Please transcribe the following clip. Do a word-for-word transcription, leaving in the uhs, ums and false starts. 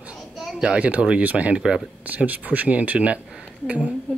Yeah, I can totally use my hand to grab it. See, I'm just pushing it into the net. Come on.